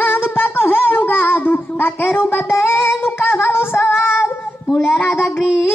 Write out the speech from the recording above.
Pra correr o gado, vaqueiro bebendo, cavalo selado, mulherada grita.